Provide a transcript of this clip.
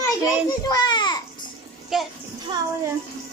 My dress is wet. Get towel.